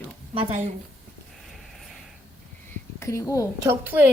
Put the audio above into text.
맞아요. 그리고 격투에.